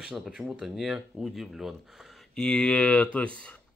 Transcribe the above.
Почему-то не удивлен. И, то есть,